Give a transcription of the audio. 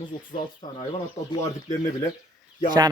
36 tane hayvan, hatta duvar diplerine bile.